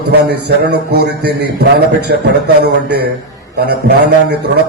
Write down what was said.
ప్రభుత్వాన్ని శరణు కోరితే నీ ప్రాణభిక్ష పెడతాను అంటే తన ప్రాణాన్ని తృణ.